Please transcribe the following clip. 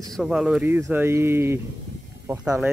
Só valoriza e fortalece.